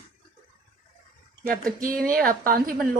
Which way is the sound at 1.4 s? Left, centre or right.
Right.